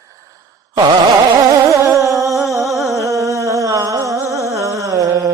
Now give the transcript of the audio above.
ആ.